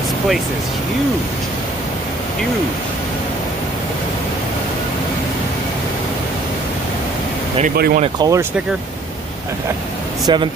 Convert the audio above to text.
This place is huge. Huge. Anybody want a Kohler sticker? 7.